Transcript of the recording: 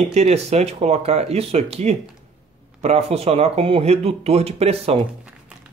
Interessante colocar isso aqui para funcionar como um redutor de pressão.